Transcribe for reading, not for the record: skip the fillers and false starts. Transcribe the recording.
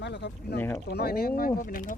มาแล้วครับ นี่ครับ ตัวน้อยนี่ น้อยบ่เป็นหยังครับ